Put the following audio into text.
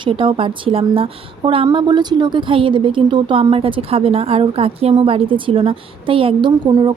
সেটাও পারছিলাম না। ওর আম্মা বলেছিল ওকে খাইয়ে দেবে, কিন্তু ও তো আম্মার কাছে খাবে না, আর ওর কাকিয়ামও বাড়িতে ছিল না, তাই একদম কোনো রকম।